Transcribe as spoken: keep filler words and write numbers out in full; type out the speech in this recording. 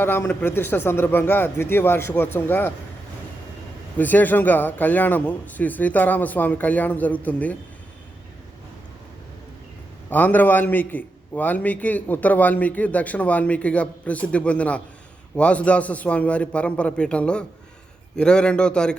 రాముని ప్రతిష్ట సందర్భంగా ద్వితీయ వార్షికోత్సవంగా విశేషంగా కళ్యాణము, శ్రీ సీతారామస్వామి కళ్యాణం జరుగుతుంది. ఆంధ్ర వాల్మీకి, వాల్మీకి, ఉత్తర వాల్మీకి, దక్షిణ వాల్మీకిగా ప్రసిద్ధి పొందిన వాసుదాస స్వామి వారి పరంపర పీఠంలో ఇరవై రెండవ తారీఖు.